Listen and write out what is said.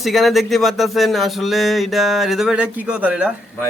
সেখানে দেখতে পাচ্ছেন আসলে এটা হৃদয় ভাই, এটা কি কথা এটা? ভাই?